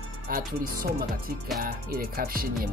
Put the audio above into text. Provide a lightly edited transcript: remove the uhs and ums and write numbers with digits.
Tulisoma katika ile caption ya.